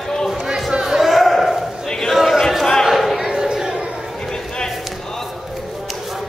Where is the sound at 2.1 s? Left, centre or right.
Centre.